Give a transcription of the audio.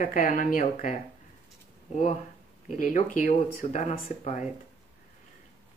Какая она мелкая. О, и Лилек ее вот сюда насыпает.